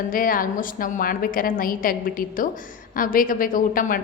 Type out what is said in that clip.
ಅಂದರೆ ಆಲ್ಮೋಸ್ಟ್ ನಾವು ಮಾಡ್ಬೇಕಾದ್ರೆ ನೈಟ್ ಆಗಿಬಿಟ್ಟಿತ್ತು. ಬೇಗ ಬೇಗ ಊಟ.